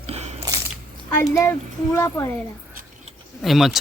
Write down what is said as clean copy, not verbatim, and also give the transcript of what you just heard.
અંદર પૂરા પડેલા. એમાં.